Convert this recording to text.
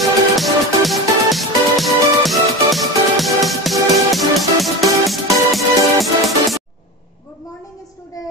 Good morning student.